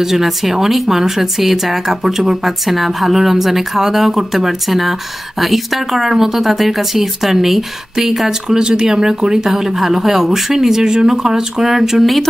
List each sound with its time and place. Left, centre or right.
0.0 s speech: centre
10.8 s speech: right